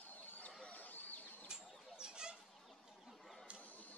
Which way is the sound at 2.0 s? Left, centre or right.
Right.